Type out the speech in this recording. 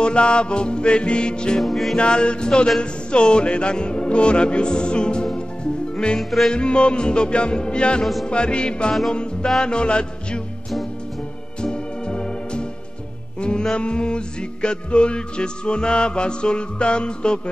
Volavo felice più in alto del sole ed ancora più su, mentre il mondo pian piano spariva lontano laggiù. Una musica dolce suonava soltanto per